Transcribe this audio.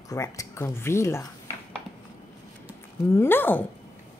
Grabbed Gorilla. No!